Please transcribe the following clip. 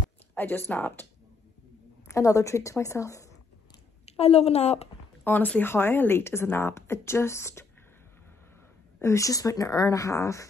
I just napped. Another treat to myself. I love a nap. Honestly, how elite is a nap? It was just about an hour and a half.